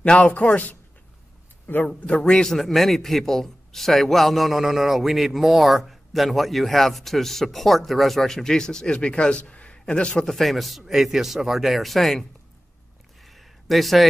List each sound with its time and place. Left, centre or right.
0.0 s speech: left
1.9 s a man's voice: left
2.5 s a man's voice: centre
10.2 s a man's voice: centre
13.2 s a sound: centre